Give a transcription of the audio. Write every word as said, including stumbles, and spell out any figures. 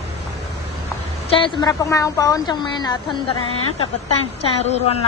ចាសម្រាប់ពុកម៉ែបងប្អូនចង់មានធនតារាកបតាចារួសរាន់។